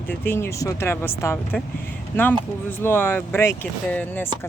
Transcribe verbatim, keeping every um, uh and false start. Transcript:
Дитині що треба ставити. Нам повезло, брекети не сказали.